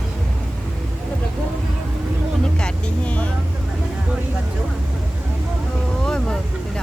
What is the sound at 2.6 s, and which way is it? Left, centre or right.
Vehicle, centre.